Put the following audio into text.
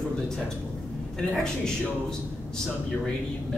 From the textbook. And it actually shows some uranium.